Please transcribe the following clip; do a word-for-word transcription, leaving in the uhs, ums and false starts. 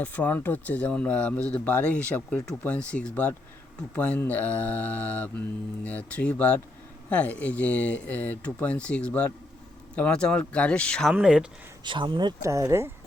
Front হচ্ছে যেমন আমরা যদি বারের হিসাব করি two point six bar, two point three bar, হ্যাঁ, এই যে two point six বার, তার মানে হচ্ছে আমার গাড়ির সামনের সামনের টায়ারে।